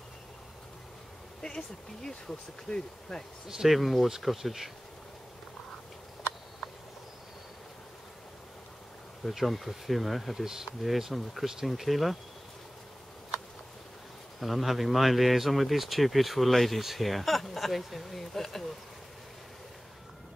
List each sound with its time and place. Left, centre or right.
1.4 s speech: centre
3.4 s speech: centre
9.2 s speech: centre
14.4 s speech: centre